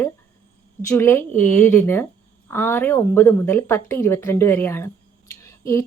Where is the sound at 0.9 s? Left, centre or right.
Centre.